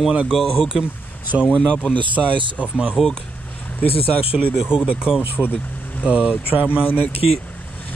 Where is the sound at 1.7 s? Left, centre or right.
Left.